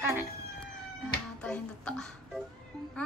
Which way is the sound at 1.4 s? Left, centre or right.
Centre.